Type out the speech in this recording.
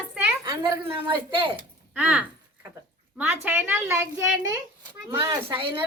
అందరికి నమస్తే. మా ఛానల్ లైక్ చేయండి. మా సైనల్.